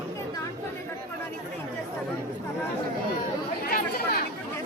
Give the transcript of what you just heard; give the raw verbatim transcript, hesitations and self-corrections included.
దాంట్లోనే కట్టుకోవడానికి కూడా ఇచ్చేస్తారు. స్థలాలు కట్టుకోవడానికి కూడా.